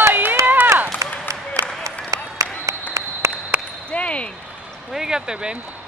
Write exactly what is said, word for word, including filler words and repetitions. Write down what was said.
Yeah! Dang. Way to get up there, babe.